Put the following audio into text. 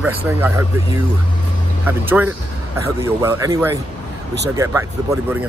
Wrestling. I hope that you have enjoyed it. I hope that you're well anyway. We shall get back to the bodybuilding.